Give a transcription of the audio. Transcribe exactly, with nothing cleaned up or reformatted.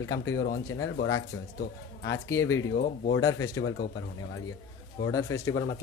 Welcome to your own channel Barak Choice. तो आज की ये video border festival के ऊपर होने वाली है। बॉर्डर फेस्टिवल मतलब।